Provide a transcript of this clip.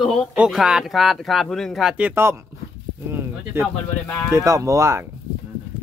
โอ้ ขาดผู้หนึ่ง ขาดเจ๊ต้อม เจ๊ต้อมมันบ่ได้มา เจ๊ต้อมบ่ว่าง